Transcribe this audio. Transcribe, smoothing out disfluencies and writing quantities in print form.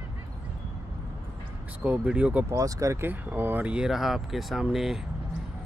इसको वीडियो को पॉज करके। और ये रहा आपके सामने।